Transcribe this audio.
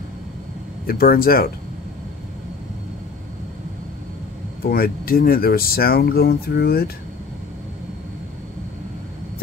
It burns out. But when I didn't, there was sound going through it.